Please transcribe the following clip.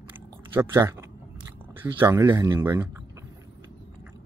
ꯆꯞ ꯆꯥꯏ꯫ ꯁꯤ ꯆꯥꯡꯗ ꯂꯩꯍꯟꯅꯤꯡꯕ ꯑꯩꯅ꯫